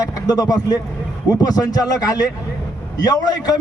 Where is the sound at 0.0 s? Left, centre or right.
Left.